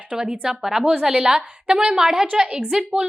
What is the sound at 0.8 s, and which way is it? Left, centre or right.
A woman's voice, right.